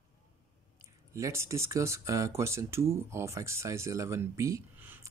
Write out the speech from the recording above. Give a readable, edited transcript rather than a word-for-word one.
Let's discuss question 2 of exercise 11b.